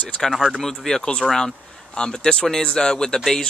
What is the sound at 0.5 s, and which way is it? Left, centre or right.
Speech, centre.